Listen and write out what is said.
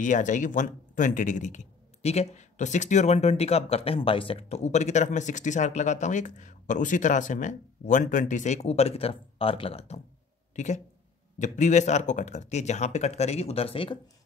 ये आ जाएगी 120 डिग्री की, ठीक है। तो 60 और 120 का अब करते हैं हम बाइसेक्ट। तो ऊपर की तरफ मैं 60 से आर्क लगाता हूँ एक, और उसी तरह से मैं 120 से एक ऊपर की तरफ आर्क लगाता हूँ, ठीक है। जब प्रीवियस आर्क को कट करती है, जहाँ पे कट करेगी उधर से एक।